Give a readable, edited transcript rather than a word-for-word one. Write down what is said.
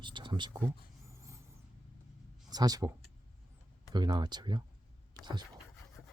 숫자 39, 45 여기 나왔죠, 그죠? 45.